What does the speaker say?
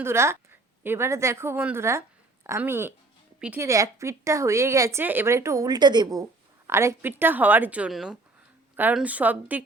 বন্ধুরা, এবারে দেখো বন্ধুরা, আমি পিঠের এক পিঠটা হয়ে গেছে, এবারে একটু উল্টে দেবো আরেক পিঠটা হওয়ার জন্য, কারণ সব দিক।